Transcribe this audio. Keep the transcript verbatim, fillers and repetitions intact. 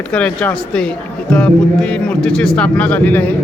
आंबेडकर यांच्या हस्ते इथं बुद्धी मूर्तीची स्थापना झालेली आहे.